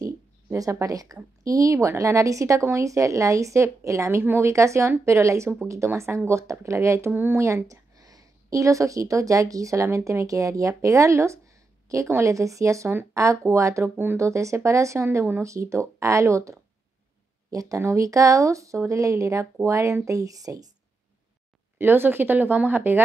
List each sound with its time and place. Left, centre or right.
0.0 s a woman's voice: right
4.2 s speech: right
7.1 s speech: right
7.3 s a woman's voice: right
13.8 s speech: right
14.1 s a woman's voice: right
17.5 s speech: right
17.7 s a woman's voice: right
21.7 s speech: right